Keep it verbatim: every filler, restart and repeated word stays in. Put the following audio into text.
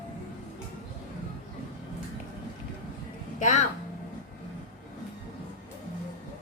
เก้า